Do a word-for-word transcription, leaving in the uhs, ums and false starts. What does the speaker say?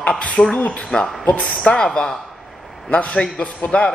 Absolutna podstawa naszej gospodarki.